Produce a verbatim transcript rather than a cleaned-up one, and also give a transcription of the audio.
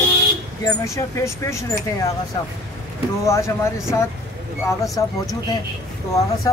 ये हमेशा पेश पेश रहते हैं आगा साहब। तो आज हमारे साथ आगा साहब मौजूद हैं। तो आगा साहब।